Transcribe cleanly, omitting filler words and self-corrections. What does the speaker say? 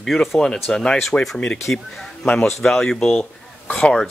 Beautiful, and it's a nice way for me to keep my most valuable cards.